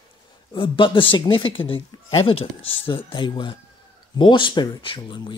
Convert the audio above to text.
But the significant evidence that they were more spiritual than we